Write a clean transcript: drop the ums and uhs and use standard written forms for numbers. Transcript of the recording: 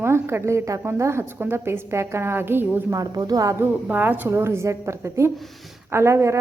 ಕಡಲೆ ಹಿಟ್ಟು ಹಾಕೊಂಡು ಹಚ್ಕೊಂಡ ಫೇಸ್ ಪ್ಯಾಕ್ ಆಗಿ ಯೂಸ್ ಮಾಡ್ಬೋದು. ಅದು ಭಾಳ ಚಲೋ ರಿಸಲ್ಟ್ ಬರ್ತೈತಿ. ಅಲೋವೆರಾ.